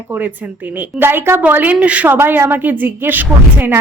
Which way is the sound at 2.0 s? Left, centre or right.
Right.